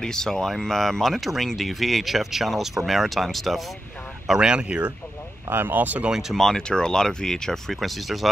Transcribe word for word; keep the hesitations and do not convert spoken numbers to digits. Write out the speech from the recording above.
So I'm uh, monitoring the V H F channels for maritime stuff around here. I'm also going to monitor a lot of V H F frequencies. There's a